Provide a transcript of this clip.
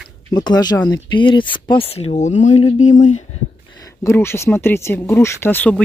Баклажаны, перец, паслен мой любимый. Груша, смотрите, груши-то особо